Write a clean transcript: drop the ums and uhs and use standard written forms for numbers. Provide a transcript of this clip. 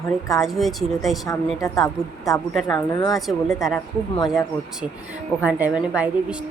ঘরে কাজ হয়েছিল, তাই সামনেটা তাঁবুটা টানানো আছে বলে তারা খুব মজা করছে ওখানটায়। মানে বাইরে বৃষ্টি।